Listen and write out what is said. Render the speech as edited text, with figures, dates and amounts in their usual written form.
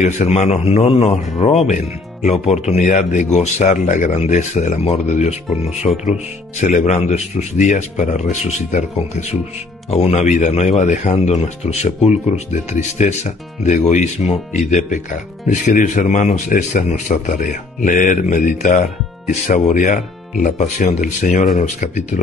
Queridos hermanos, no nos roben la oportunidad de gozar la grandeza del amor de Dios por nosotros, celebrando estos días para resucitar con Jesús a una vida nueva, dejando nuestros sepulcros de tristeza, de egoísmo y de pecado. Mis queridos hermanos, esta es nuestra tarea: leer, meditar y saborear la pasión del Señor en los capítulos.